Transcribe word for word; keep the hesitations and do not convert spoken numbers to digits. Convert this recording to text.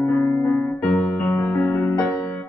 (no speech)